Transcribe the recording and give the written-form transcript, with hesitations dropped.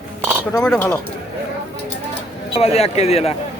তো টমেটো ভালো। বাজি 1 কেজি এলা।